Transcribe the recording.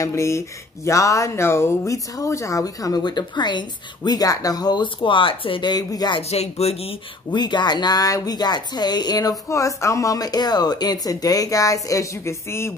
Family, y'all know we told y'all we coming with the pranks. We got the whole squad today. We got Jay Boogie, we got Nine, we got Tay, and of course, I'm Mama L. And today, guys, as you can see,